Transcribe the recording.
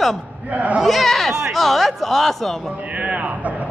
Yes! Oh, that's awesome. Yeah.